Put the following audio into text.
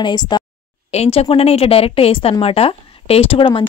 వేస్తా, వేయించకుండానే ఇట్లా డైరెక్ట్ వేస్తా అనమాట. టేస్ట్ కూడా మంచి.